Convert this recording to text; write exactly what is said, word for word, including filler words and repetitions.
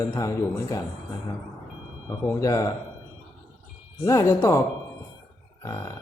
นทางอยู่เหมือนกันนะครับ ก็คงจะ น่าจะตอบ อา